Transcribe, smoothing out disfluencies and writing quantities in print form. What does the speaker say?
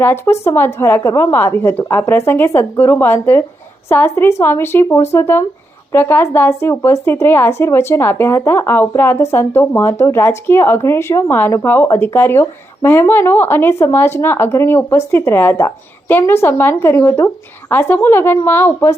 રાજપૂત સમાજ દ્વારા કરવામાં આવ્યું હતું. આ પ્રસંગે સદગુરુ મહંત શાસ્ત્રી સ્વામી શ્રી પુરુષોત્તમ પ્રકાશદાસજી ઉપસ્થિત રહી આશીર્વચન આપ્યા હતા. આ ઉપરાંત સંતો, મહંતો, રાજકીય અગ્રણીઓ, મહાનુભાવો, અધિકારીઓ, મહેમાનો અને સમાજના અગ્રણીઓ ઉપસ્થિત રહ્યા હતા. તેમનું સન્માન કર્યું હતું. આ સમૂહ લગ્નમાં ઉપસ્થિત.